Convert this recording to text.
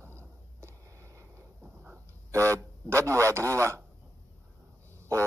Dad muwaadiniin ah.